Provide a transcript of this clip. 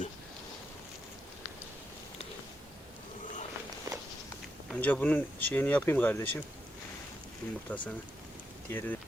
Önce bunun şeyini yapayım kardeşim. Yumurtasını. Diğerini.